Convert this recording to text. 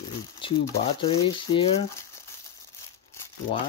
Two batteries here. One.